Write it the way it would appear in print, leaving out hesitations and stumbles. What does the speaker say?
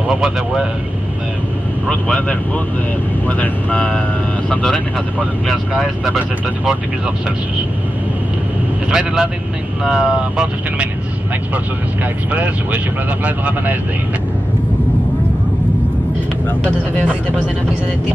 What was the route weather good? The weather in Santorini has reported clear skies, temperature 24 degrees of Celsius. Estimated landing in about 15 minutes. Thanks for choosing Sky Express. Wish you a pleasant flight. Have a nice day. Πάντως βεβαιωθείτε πως δεν αφήσατε.